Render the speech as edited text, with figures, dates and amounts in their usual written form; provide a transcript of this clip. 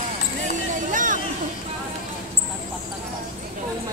Nainay lang.